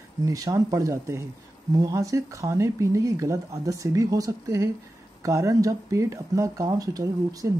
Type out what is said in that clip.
निशान पड़ जाते हैं। मुहासे खाने पीने की गलत आदत से भी हो सकते हैं। कारण जब पेट अपना काम सुचारू रूप से।